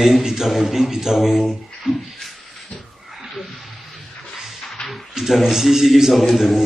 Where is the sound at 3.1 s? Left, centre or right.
Centre.